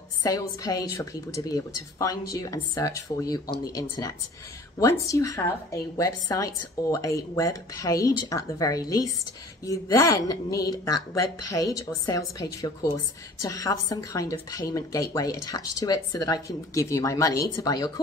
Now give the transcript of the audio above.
sales page for people to be able to find you and search for you on the internet. Once you have a website or a web page at the very least, you then need that web page or sales page for your course to have some kind of payment gateway attached to it so that I can give you my money to buy your course.